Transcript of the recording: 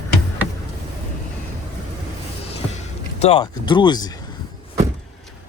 Так, друзі.